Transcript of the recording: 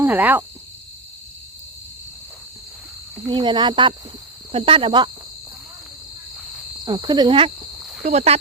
แล้ว มีเวลาตัดเพิ่นตัดอ่ะบ่ อ๋อคือดึงฮัก คือบ่ตัด